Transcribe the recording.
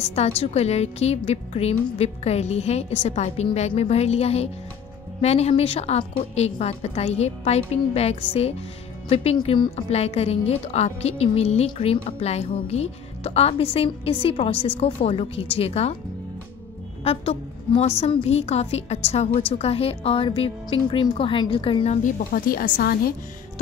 Pistachio colour की whip cream whip कर ली है, इसे पाइपिंग बैग में भर लिया है। मैंने हमेशा आपको एक बात बताई है, पाइपिंग बैग से whipping cream apply करेंगे तो आपकी evenly cream apply होगी, तो आप इसी प्रोसेस को फॉलो कीजिएगा। अब तो मौसम भी काफ़ी अच्छा हो चुका है और व्हिपिंग क्रीम को हैंडल करना भी बहुत ही आसान है।